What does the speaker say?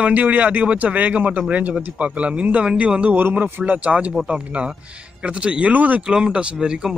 வண்டியுடைய அதிகபட்ச வேகம் மற்றும் ரேஞ்சை பற்றி பார்க்கலாம். இந்த வண்டி வந்து ஒரு முறை ஃபுல்லாக சார்ஜ் போட்டோம் அப்படின்னா கிட்டத்தட்ட 70 கிலோமீட்டர்ஸ் வரைக்கும்.